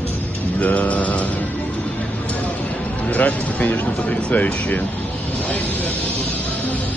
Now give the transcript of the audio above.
Да. Графика, конечно, потрясающая.